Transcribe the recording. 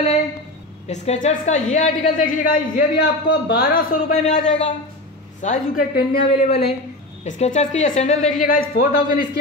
है। स्केचर्स का ये आर्टिकल देखिएगा, ये भी आपको 1200 रुपये में आ जाएगा। साइज UK 10 में अवेलेबल है। स्केचर्स की ये सैंडल देखिएगा, 4000 इसकी।